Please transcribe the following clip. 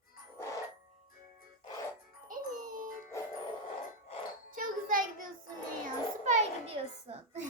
Evet. Çok güzel gidiyorsun Reyyan. Süper gidiyorsun.